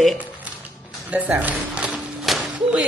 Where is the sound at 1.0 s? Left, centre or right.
Right.